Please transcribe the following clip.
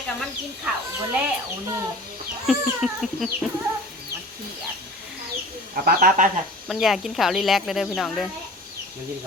ก็มันกินข้าวบ่แล้วนี่ มันเครียด เอาไปไปไป มันอยากกินข้าวรีแลกซ์เลยเด้อพี่น้องเด้อ มันกิน